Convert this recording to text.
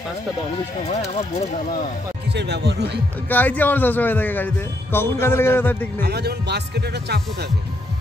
কিসের ব্যবহার হয়? কাইচি আমার সবসময় থাকে গাড়িতে, কখন কাজে লেগে যাবে তার ঠিক নেই। আমার যেমন বাস্কেটে একটা চাকু থাকে।